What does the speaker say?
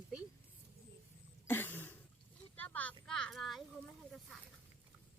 ติ จะบาปกะร้ายผมไม่ให้กระสัน